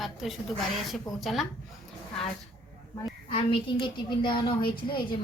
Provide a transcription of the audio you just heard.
মাত্র শুধু বাড়ি এসে পৌঁছালাম। আর মিটিংয়ে টিফিন দেওয়ানো হয়েছিল, এই যে।